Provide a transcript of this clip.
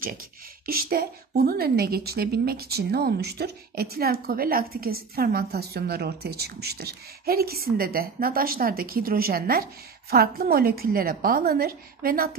İşte bunun önüne geçilebilmek için ne olmuştur? Etil alkol ve laktik asit fermentasyonları ortaya çıkmıştır. Her ikisinde de NADH'lardaki hidrojenler farklı moleküllere bağlanır ve NAD.